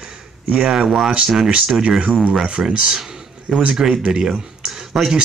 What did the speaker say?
Yeah, I watched and understood your Who reference. It was a great video. Like you